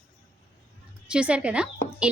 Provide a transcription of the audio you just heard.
చూసారు కదా.